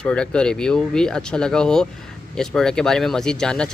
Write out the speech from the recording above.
Product का review भी अच्छा लगा हो। इस प्रोडक्ट के बारे में मज़ीद जानना।